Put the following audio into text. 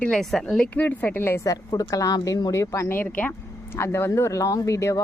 Liquid fertiliser கொடுக்கலாம் அப்படின்னு முடிவு பண்ணியிருக்கேன். அதை வந்து ஒரு லாங் வீடியோவாக.